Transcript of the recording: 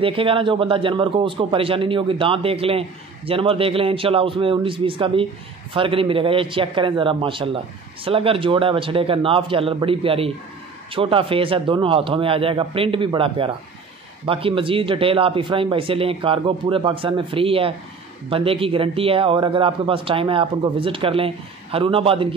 देखेगा ना जो बंदा जानवर को, उसको परेशानी नहीं होगी। दांत देख लें, जानवर देख लें, इंशाल्लाह उसमें 19-20 का भी फ़र्क नहीं मिलेगा। ये चेक करें ज़रा, माशाल्लाह स्लगर जोड़ है बछड़े का, नाफ झालर बड़ी प्यारी, छोटा फेस है, दोनों हाथों में आ जाएगा, प्रिंट भी बड़ा प्यारा। बाकी मज़ीद डिटेल आप इब्राहिम भाई से लें। कार्गो पूरे पाकिस्तान में फ्री है, बंदे की गारंटी है। और अगर आपके पास टाइम है आप उनको विज़िट कर लें। हारूनाबाद इनकी।